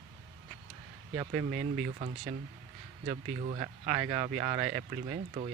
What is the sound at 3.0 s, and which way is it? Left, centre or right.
Speech, right.